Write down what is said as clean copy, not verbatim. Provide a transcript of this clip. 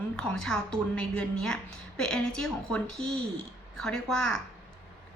ของชาวตุลในเดือนนี้เป็น energy ของคนที่เขาเรียกว่า